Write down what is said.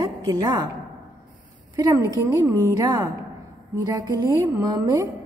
किला। फिर हम लिखेंगे मीरा। मीरा के लिए म में।